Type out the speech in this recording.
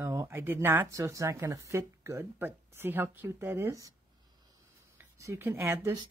So I did not, so it's not going to fit good, but see how cute that is? So you can add this.